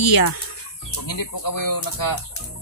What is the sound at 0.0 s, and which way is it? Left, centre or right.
Speech, left.